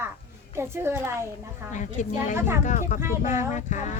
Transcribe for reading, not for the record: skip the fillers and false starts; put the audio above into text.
แกชื่ออะไรนะคะ คลิปนี้ ยายก็ทำ ก็ขอบคุณมากนะคะ